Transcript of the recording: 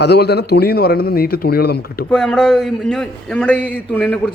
അതുപോലെ തന്നെ തുണി എന്ന് പറയുന്നത് നീറ്റ് തുണികൾ നമുക്ക് കിട്ടും. ഇപ്പോൾ നമ്മുടെ ഈ തുണിനെ കുറിച്ച്.